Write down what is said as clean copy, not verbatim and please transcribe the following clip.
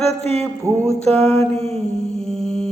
భూతాని.